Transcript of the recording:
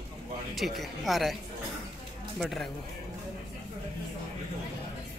ठीक है, आ रहा है, बढ़ रहा है वो।